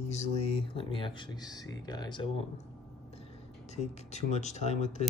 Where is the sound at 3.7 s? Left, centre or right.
Left.